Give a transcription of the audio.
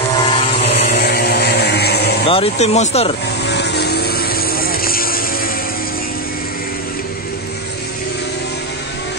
Dari tim Monster.